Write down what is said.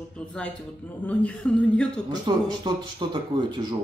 Вот, знаете, вот, ну нету Ну такого. Что такое тяжелое?